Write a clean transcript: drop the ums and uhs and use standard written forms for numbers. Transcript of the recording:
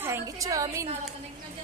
खाएंगे चाउमीन।